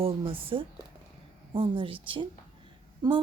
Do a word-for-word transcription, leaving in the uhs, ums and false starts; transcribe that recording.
Olması onlar için.